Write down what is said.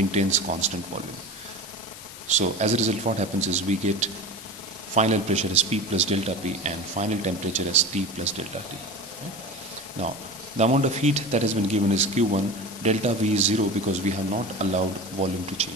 Maintains constant volume. So as a result, what happens is we get final pressure as P plus delta P and final temperature as T plus delta T. Right? Now the amount of heat that has been given is Q1, delta V is 0 because we have not allowed volume to change.